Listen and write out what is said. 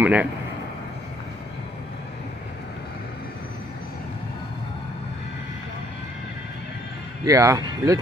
Minute. Yeah,